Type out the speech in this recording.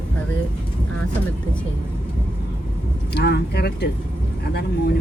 അത് ആ സമയത്ത് ചെയ്യും. ആ, കറക്റ്റ്. അതാണ് മോന്.